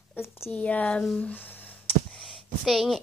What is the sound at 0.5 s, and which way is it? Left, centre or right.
Speech, left.